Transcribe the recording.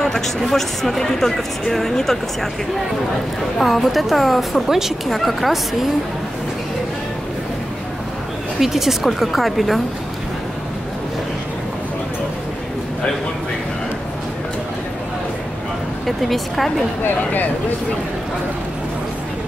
Так что вы можете смотреть не только в театре. А вот это фургончики, а как раз и видите, сколько кабеля. Это весь кабель.